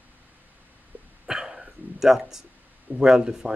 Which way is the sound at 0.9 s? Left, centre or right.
Right.